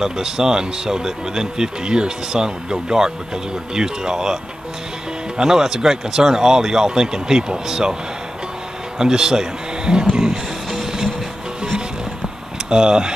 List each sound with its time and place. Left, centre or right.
0.0 s speech: centre
5.4 s speech: centre
8.9 s speech: right
9.8 s speech: right
10.8 s music: centre
12.6 s speech: right